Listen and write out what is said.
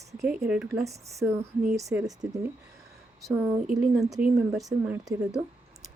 2 glass ನೀರು ಸೇರಿಸ್ತಿದ್ದೀನಿ. So ಇಲ್ಲಿ ನಾನು 3 ಮೆಂಬರ್ಸಿಗೆ ಮಾಡ್ತಿರೋದು.